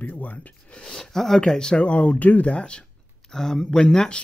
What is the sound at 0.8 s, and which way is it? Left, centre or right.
Speech, centre.